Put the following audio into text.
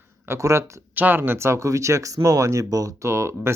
Akurat czarne, całkowicie jak smoła niebo, to bez.